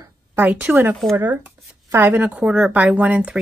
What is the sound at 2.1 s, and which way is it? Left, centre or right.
Speech, centre.